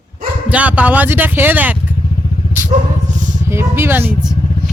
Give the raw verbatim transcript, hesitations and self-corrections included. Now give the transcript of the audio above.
যা পাওভাজিটা খেয়ে দেখ, হেভি বানিয়েছি।